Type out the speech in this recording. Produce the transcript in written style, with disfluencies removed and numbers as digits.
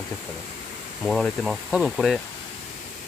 じですかね。盛られてます。多分これ、